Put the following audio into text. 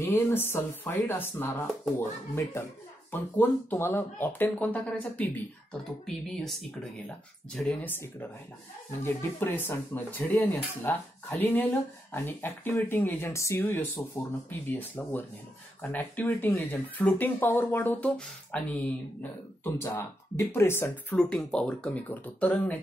Main sulphide असणारा ओअर metal, पण कोण तुम्हाला ऑब्टेन कोणता करायचा? पीबी. तर तो पीबीएस इकडे गेला, ZnS इकडे राहिला. म्हणजे डिप्रेसंटनं ZnS ला खाली नेलं आणि ॲक्टिव्हेटिंग एजंट CuSO4 न PbS ला वर नेलं. कारण ॲक्टिव्हेटिंग agent floating power वाढवतो आणि तुमचा depressant floating power कमी करतो, तरंगण्याची.